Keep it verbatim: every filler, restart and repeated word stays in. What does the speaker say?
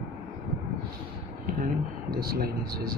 And this line is visible.